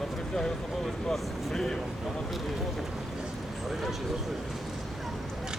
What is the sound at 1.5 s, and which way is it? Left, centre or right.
Speech, centre.